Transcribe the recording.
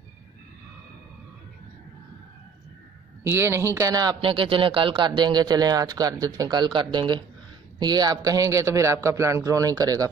ये नहीं कहना आपने कि चलें कल कर देंगे, चलें आज कर देते हैं, कल कर देंगे। ये आप कहेंगे तो फिर आपका प्लांट ग्रो नहीं करेगा।